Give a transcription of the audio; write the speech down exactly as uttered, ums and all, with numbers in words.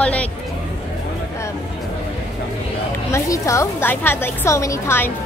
Like um, mojito that I've had like so many times.